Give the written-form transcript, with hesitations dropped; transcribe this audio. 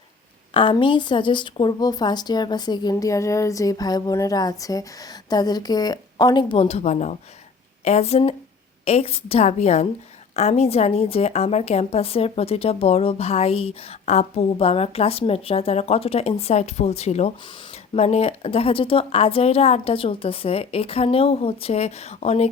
আমি সাজেস্ট করব first year বা সেকেন্ড ইয়ারের যে ভাই বোনেরা আছে তাদেরকে অনেক বন্ধু বানাও। As an x ঢাবিয়ান আমি জানি যে আমার ক্যাম্পাসের প্রতিটা বড় ভাই, আপু বা আমার ক্লাসমেটরা তারা কতটা ইনসাইটফুল ছিল। মানে দেখা যেত আজাইরা আড্ডা চলতেছে, এখানেও হচ্ছে অনেক।